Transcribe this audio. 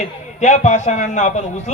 त्या पाषाणांना आपण उचल.